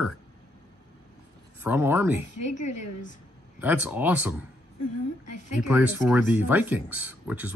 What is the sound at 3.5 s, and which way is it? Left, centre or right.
Speech, centre.